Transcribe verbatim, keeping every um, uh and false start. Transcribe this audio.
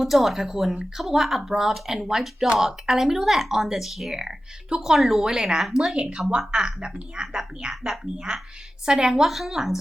โจทย์ค่ะคุณ เขาบอกว่า a brown and white dog อะไรไม่รู้แหละ on the chair ทุกคนรู้ไว้เลยนะ เมื่อเห็นคำว่า a แบบเนี้ยแบบเนี้ยแบบเนี้ยแสดงว่าข้างหลัง